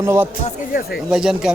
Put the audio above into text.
ধন্যবাদ ভাইজানকে।